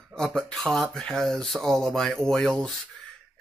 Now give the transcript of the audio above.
Up at top has all of my oils.